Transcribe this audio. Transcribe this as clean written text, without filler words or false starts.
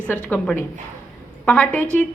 Research company. पहाटेची.